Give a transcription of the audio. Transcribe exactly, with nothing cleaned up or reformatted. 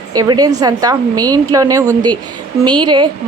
Evidence అంతా మీ ఇంట్లోనే ఉంది. మీరే.